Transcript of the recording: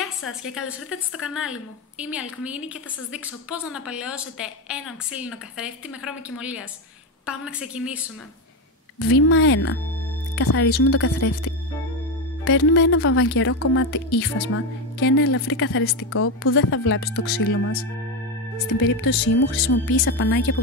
Γεια σας και καλώς ήρθατε στο κανάλι μου. Είμαι η Αλκμήνη και θα σας δείξω πώς να αναπαλαιώσετε έναν ξύλινο καθρέφτη με χρώμα κιμωλίας. Πάμε να ξεκινήσουμε. Βήμα 1. Καθαρίζουμε το καθρέφτη. Παίρνουμε ένα βαμβακερό κομμάτι ύφασμα και ένα ελαφρύ καθαριστικό που δεν θα βλάψει το ξύλο μας. Στην περίπτωσή μου χρησιμοποίησα πανάκια από